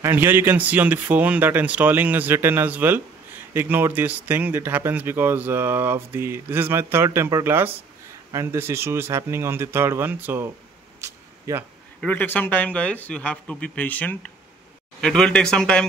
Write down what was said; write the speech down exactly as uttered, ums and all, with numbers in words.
And here you can see on the phone that installing is written as well. Ignore this thing that happens because uh, of the, this is my third tempered glass and this issue is happening on the third one. So yeah, it will take some time guys, you have to be patient. It will take some time.